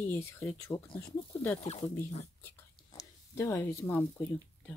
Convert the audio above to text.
Є хрячок наш. Ну куди ти побігла? Тікай. Давай з мамкою.